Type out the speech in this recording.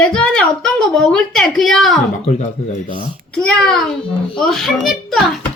예전에 어떤 거 먹을 때 그냥 막걸리 다 사이다. 그냥 한 입도.